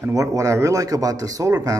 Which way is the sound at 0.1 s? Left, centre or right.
Right.